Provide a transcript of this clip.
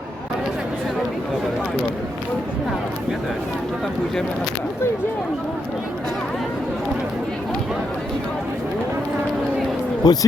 Dobra, ja też. To tam pójdziemy na start. No to idziemy.